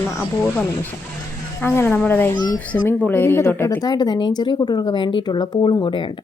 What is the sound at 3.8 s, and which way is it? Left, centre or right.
Speech, left.